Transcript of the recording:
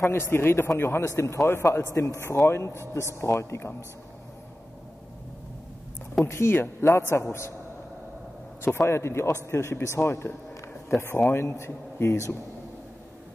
Ist die Rede von Johannes dem Täufer als dem Freund des Bräutigams. Und hier Lazarus, so feiert ihn die Ostkirche bis heute, der Freund Jesu.